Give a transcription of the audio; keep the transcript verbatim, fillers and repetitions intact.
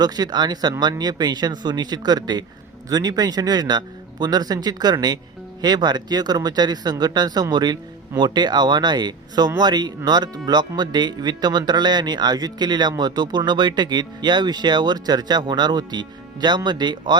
सुरक्षित आणि सन्माननीय पेन्शन सुनिश्चित करते. जुनी पेन्शन योजना पुनर्संचयित करणे हे भारतीय कर्मचारी संघटनांसमोरील मोठे आव्हान आहे. सोमवारी नॉर्थ ब्लॉकमध्ये वित्त मंत्रालयाने आयोजित केलेल्या महत्त्वपूर्ण बैठकीत या विषयावर चर्चा होणार होती, ज्यामध्ये ऑल.